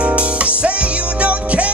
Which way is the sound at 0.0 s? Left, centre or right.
Right.